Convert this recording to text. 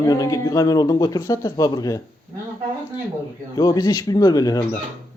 Kamyondan git bir kamyon oldun götür satar fabrikaya. Ben kafası ne bozuk ya? Yo biz iş bilmiyor böyle herhalde.